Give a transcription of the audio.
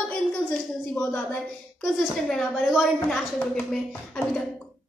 Inconsistency बहुत ज़्यादा है, कंसिस्टेंट रहना पड़ेगा। और इंटरनेशनल क्रिकेट में अभी तक।